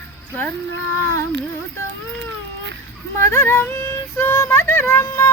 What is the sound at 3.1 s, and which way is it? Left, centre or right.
Music, left.